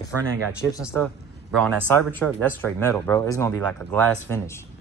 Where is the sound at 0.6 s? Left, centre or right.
Centre.